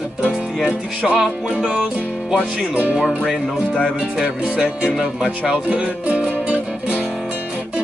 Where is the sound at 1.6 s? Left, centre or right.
Centre.